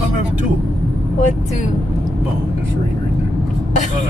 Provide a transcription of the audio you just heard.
I have two. What two? Oh, that's right there.